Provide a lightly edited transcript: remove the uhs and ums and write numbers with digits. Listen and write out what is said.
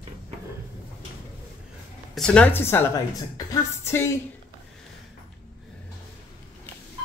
It's an Otis elevator capacity.